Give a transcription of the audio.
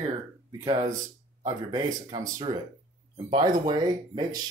Here because of your bass that comes through it. And by the way, make sure.